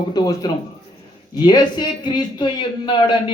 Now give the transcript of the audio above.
1 వచనం. యేసే క్రీస్తు ఉన్నాడని.